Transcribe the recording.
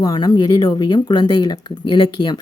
வானம், எழிலோவியம், குழந்தை இலக்கியம்.